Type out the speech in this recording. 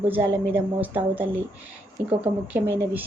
భుజాల మీద మోస్తావు తల్లి. ఇంకొక ముఖ్యమైన విషయం.